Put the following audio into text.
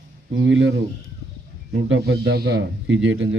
Two wheeler 110 దాకా seize చేయడం.